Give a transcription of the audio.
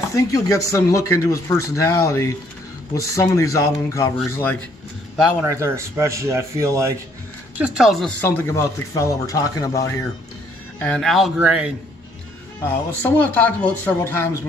I think you'll get some look into his personality with some of these album covers, like that one right there especially. I feel like just tells us something about the fellow we're talking about here. And Al Grey was someone I've talked about several times.